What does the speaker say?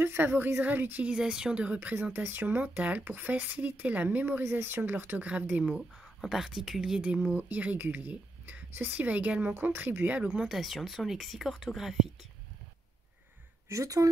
Favorisera l'utilisation de représentations mentales pour faciliter la mémorisation de l'orthographe des mots, en particulier des mots irréguliers. Ceci va également contribuer à l'augmentation de son lexique orthographique. Jetons.